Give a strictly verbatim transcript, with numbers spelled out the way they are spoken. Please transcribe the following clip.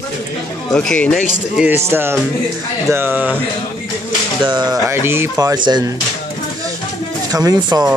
Okay, next is um, the the I D E parts, and coming from.